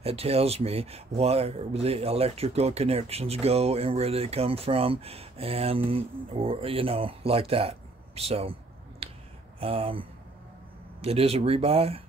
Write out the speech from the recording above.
It tells me where the electrical connections go and where they come from, and, you know, like that. So it is a rebuy.